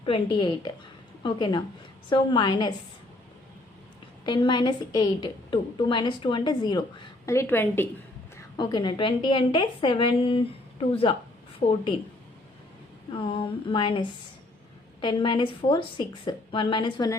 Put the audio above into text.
28, ఓకేనా? So minus 10 minus 8 2, 2 minus 2 అంటే 0. మళ్ళీ 20, ఓకేనా? 20 అంటే 7 2 జా 14, minus 10 minus 4 6, 1 minus 1.